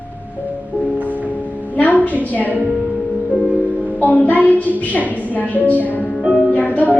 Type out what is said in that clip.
Nauczyciel. On daje ci przepis na życie, jak dobry.